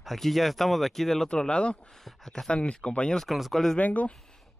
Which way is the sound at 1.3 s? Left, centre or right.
Left.